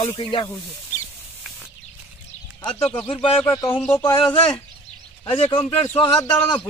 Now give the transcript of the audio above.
ચાલુ કરી નાખું છે. આ તો કબીરભાઈ કોઈ કહુંબો પાયો છે. આજે કમ્પ્લીટ 107 દાડાના.